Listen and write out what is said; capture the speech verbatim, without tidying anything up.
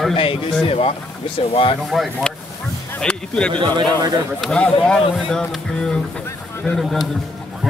Hey, good shit, Wyatt. Good shit, Wyatt. Get him right, Mark. Hey, he threw that bitch out of bounds. Drives all the way down the field. Center doesn't.